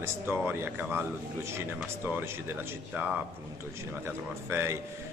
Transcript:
Storie a cavallo di due cinema storici della città, appunto il Cinema Teatro Maffei.